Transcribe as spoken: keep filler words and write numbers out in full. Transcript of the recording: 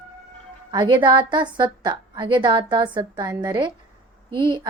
ಅಗೆದಾತ ಸತ್ತ. ಅಗೆದಾತ ಸತ್ತ ಎಂದರೆ ಈ.